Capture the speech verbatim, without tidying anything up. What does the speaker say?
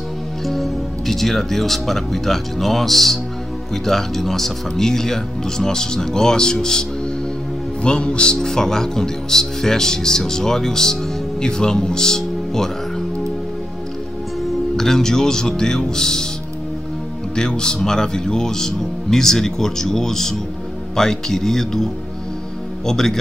Pedir a Deus para cuidar de nós, cuidar de nossa família, dos nossos negócios. Vamos falar com Deus. Feche seus olhos e vamos orar. Grandioso Deus, Deus maravilhoso, misericordioso, Pai querido, obrigado.